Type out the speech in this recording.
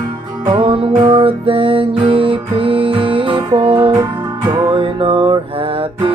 Onward then, ye people, join our happy.